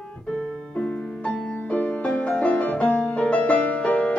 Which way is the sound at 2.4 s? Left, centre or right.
Left.